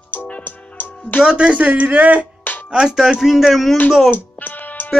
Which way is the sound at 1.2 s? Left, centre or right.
Right.